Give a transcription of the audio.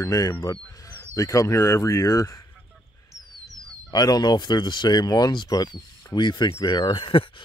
Name, but they come here every year. I don't know if they're the same ones, but we think they are.